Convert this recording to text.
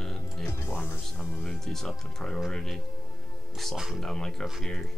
Naval bombers. I'm gonna move these up in priority. Slop them down like up here.